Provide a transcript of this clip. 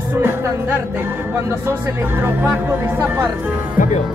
Un estandarte cuando sos el estropajo de esa parte. Cambio.